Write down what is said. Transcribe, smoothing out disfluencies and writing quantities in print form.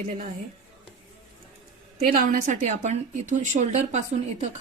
केलेला आहे. ते लावण्यासाठी आपण इथून शोल्डरपासून इथं.